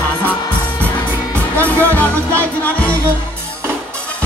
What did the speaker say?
Them girls are not tight in the nigga.